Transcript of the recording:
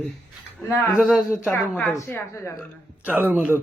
না, চাদর মাথা কাছে আসা যাবে না। চাদর মাথা।